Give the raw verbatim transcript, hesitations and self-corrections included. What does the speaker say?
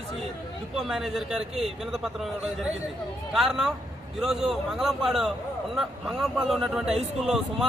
Depot manager గారికి వినతి పత్రం ఇవ్వడం జరిగింది. కారణం, ఈరోజు మంగళంపాడు ఉన్న మంగళంపాడులో ఉన్నటువంటి హై స్కూల్లో సుమారు.